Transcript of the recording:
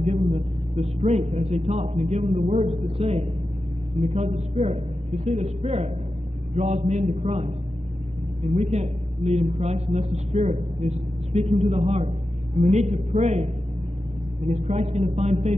Give them the strength as they talk and to give them the words to say. And because the Spirit, you see, the Spirit draws men to Christ. And we can't lead them to Christ unless the Spirit is speaking to the heart. And we need to pray. And is Christ going to find faith?